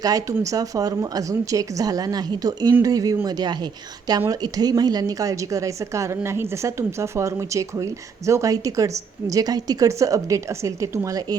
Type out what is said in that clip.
काय तुमचा फॉर्म अजून चेक झाला नाही, तो इन रिव्ह्यूमध्ये आहे. त्यामुळं इथेही महिलांनी काळजी करायचं कारण नाही. जसा तुमचा फॉर्म चेक होईल, जे काही तिकडचं अपडेट असेल ते तुम्हाला.